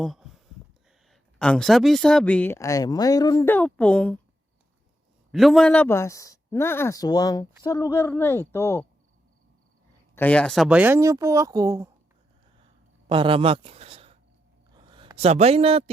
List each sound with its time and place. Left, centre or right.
0.0 s a sound: centre
1.1 s speech: centre
5.3 s speech: centre
10.2 s speech: centre
13.1 s a man's voice: right